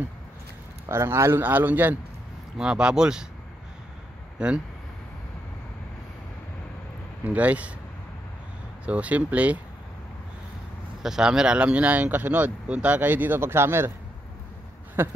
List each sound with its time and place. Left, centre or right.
0.8 s a man's voice: right
2.5 s speech: centre
4.4 s speech: centre
7.2 s speech: centre
8.8 s speech: centre
11.0 s speech: centre; by 13.9 s right
15.0 s speech: right